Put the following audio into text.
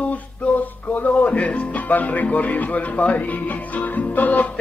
Sus dos colores van recorriendo el país. Todos.